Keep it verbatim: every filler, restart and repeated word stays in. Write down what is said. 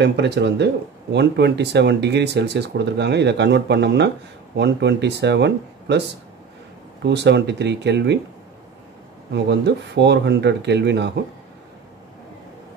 Temperature வந்து one twenty seven degree Celsius கொடுத்துருக்காங்க. இதை கன்வெர்ட் பண்ணோம்னா one twenty seven plus two seventy three Kelvin நமக்கு வந்து four hundred kelvin ஆகும்.